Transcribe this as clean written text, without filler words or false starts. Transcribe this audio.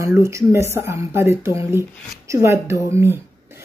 L'eau, tu mets ça en bas de ton lit. Tu vas dormir.